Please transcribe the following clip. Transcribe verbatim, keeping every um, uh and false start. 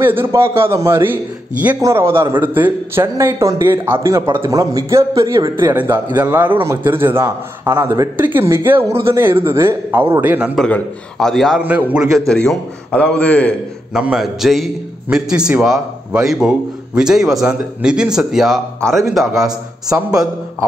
எதிர்பார்க்காத மாதிரி இயக்குனர் அவதாரம் எடுத்து சென்னை டுவெண்ட்டி எயிட் அப்படிங்கிற படத்தின் மூலம் மிகப்பெரிய வெற்றி அடைந்தார். இதெல்லாரும் நமக்கு தெரிஞ்சதுதான். ஆனால் அந்த வெற்றிக்கு மிக உறுதுணையாக இருந்தது அவருடைய நண்பர்கள். அது யாருன்னு உங்களுக்கே தெரியும். அதாவது நம்ம ஜெய், மிர்ச்சி சிவா, வைபவ், விஜய் வசந்த், நிதின் சத்யா, அரவிந்த் ஆகாஷ், சம்பத்.